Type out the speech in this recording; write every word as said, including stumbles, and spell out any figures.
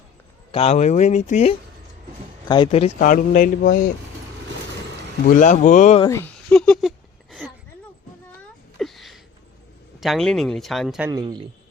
का होय होय नाही तू ये काहीतरीच काढून राहिली बुवा हे. बुला बो. चांगली निघली, छान छान निघली.